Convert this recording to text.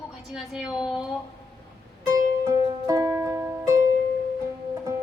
같이 가세요.